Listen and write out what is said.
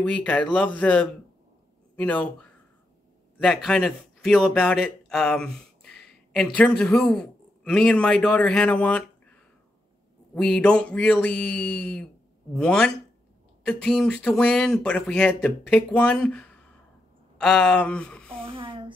Week. I love the, you know, that kind of feel about it. In terms of who me and my daughter Hannah want, we don't really want the teams to win, but if we had to pick one, Ohio.